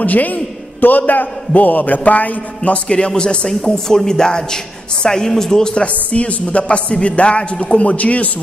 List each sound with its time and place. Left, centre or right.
0.0 s a man's voice: left
3.4 s a woman's voice: centre
6.1 s a man's voice: left